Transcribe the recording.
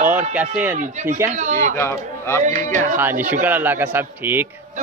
और कैसे हैं जी? ठीक है? ठीक, आप ठीक है? हाँ जी, शुक्र अल्लाह का, सब ठीक।